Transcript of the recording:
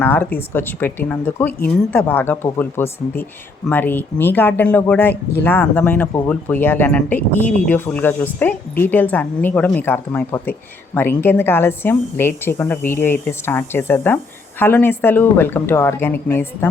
నారు తీసుకొచ్చి పెట్టినందుకు ఇంత బాగా పువ్వులు పూసింది. మరి మీ గార్డెన్లో కూడా ఇలా అందమైన పువ్వులు పూయాలి అని అంటే ఈ వీడియో ఫుల్గా చూస్తే డీటెయిల్స్ అన్నీ కూడా మీకు అర్థమైపోతాయి. మరి ఇంకెందుకు ఆలస్యం, లేట్ చేయకుండా వీడియో అయితే స్టార్ట్ చేసేద్దాం. హలో నేస్తాలు, welcome to organic నేస్తం.